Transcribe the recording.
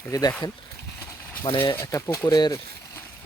এই যে দেখেন, মানে একটা পুকুরের।